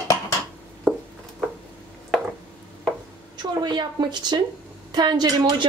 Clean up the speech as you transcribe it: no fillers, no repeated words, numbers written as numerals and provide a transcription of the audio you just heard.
Çorbayı yapmak için tenceremi ocağa